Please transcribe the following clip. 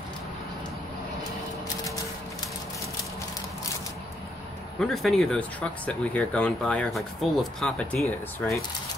I wonder if any of those trucks that we hear going by are like full of Papadias, right?